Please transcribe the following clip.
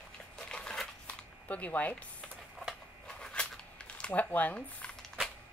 Boogie wipes, wet ones.